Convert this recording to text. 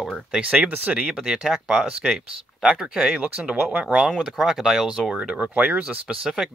They save the city, but the attack bot escapes. Dr. K looks into what went wrong with the Crocodile Zord. It requires a specific